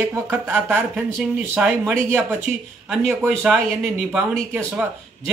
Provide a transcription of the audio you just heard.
એક વખત આ તાર ફેન્સિંગની સહાય મળી ગયા પછી અન્ય કોઈ સહાય એને નિભાવણી કે જે.